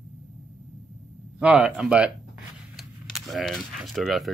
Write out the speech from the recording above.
All right, I'm back. And I still got to figure